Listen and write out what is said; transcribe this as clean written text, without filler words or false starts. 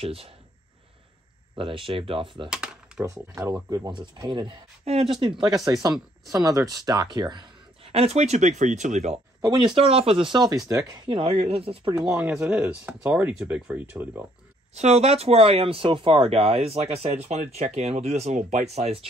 That I shaved off the bristle. That'll look good once it's painted. And I just need, like I say, some other stock here. And it's way too big for a utility belt. But when you start off with a selfie stick, you know, it's pretty long as it is. It's already too big for a utility belt. So that's where I am so far, guys. Like I said, I just wanted to check in. We'll do this in a little bite-sized